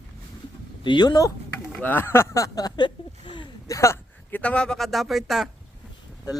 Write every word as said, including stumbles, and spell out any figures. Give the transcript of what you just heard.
Yun oh. Kita ba baka dapat ta.